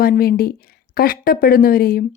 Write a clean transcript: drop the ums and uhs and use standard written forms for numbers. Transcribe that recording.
വേണ്ടി കഷ്ടപ്പെടുന്നവരെയും.